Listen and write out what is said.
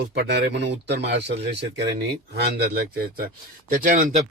पडणार आहे, म्हणून उत्तर महाराष्ट्रातल्या शेतकऱ्यांनी हा अंदाज लक्षात घ्यायचा. त्याच्यानंतर.